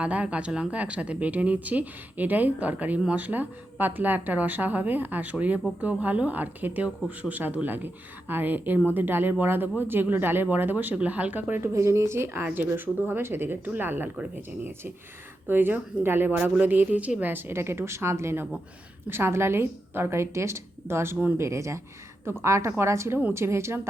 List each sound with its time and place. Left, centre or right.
0.0 s speech: centre
11.6 s a woman's voice: right